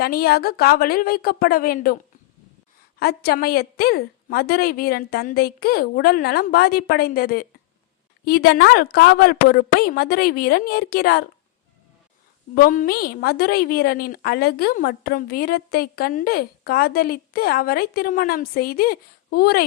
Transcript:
தனியாக காவலில் வைக்கப்பட வேண்டும். அச்சமயத்தில் மதுரை வீரன் தந்தைக்கு உடல் நலம் பாதிப்படைந்தது. இதனால் காவல் பொறுப்பை மதுரை வீரன் ஏற்கிறார். பொம்மி மதுரை வீரனின் அழகு மற்றும் வீரத்தைக் கண்டு காதலித்து அவரை திருமணம் செய்து ஊரை.